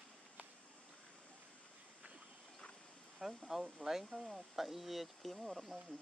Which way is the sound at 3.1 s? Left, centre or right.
Centre.